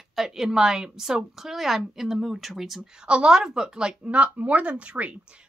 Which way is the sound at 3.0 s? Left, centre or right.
Right.